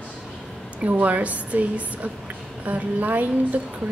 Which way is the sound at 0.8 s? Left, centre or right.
Right.